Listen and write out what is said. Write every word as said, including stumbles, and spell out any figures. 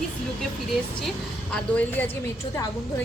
লুকে ফিরে এসেছি। আর দোয়েল দিয়ে আজকে মেট্রোতে আগুন ধরে।